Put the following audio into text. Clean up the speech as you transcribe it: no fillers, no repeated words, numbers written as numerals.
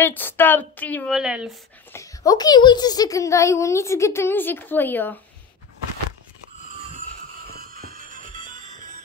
Stop, evil elf. Okay, wait a second. I will need to get the music player.